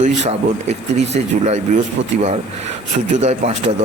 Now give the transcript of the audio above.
শ্রাবণ 31শে জুলাই বৃহস্পতিবার, সূর্যোদয় 5টা।